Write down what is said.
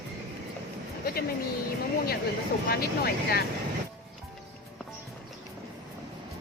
ก็จะไม่มีมะม่วงอย่างอื่นผสมมานิดหน่อยจ้ะ